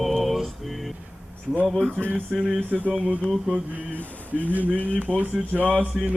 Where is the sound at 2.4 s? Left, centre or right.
Right.